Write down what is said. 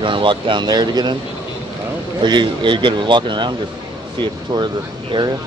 You want to walk down there to get in? Are you good with walking around to see a tour of the area?